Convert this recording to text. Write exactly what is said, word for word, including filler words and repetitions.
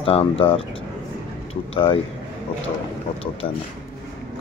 Standard. Tutaj oto, oto ten.